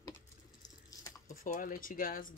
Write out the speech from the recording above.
Before I let you guys